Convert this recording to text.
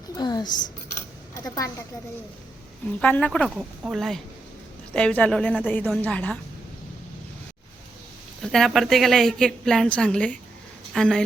बस. आता पान टाकलं तरी होईल. पान नको टाकू, ओला आहे. तर त्यावेळी चालवले ना ही दोन झाडा. तर त्यांना प्रत्येकाला एक एक प्लांट चांगले आणायला.